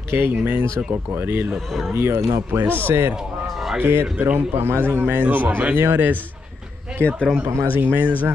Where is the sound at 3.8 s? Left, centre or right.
Right.